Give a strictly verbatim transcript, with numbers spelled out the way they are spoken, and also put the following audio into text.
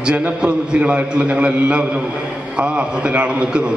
ജനപ്രതിനിധികളായിട്ടുള്ള ഞങ്ങളെല്ലാവരും ആ അർത്ഥത്തിലാണ് നിൽക്കുന്നത്.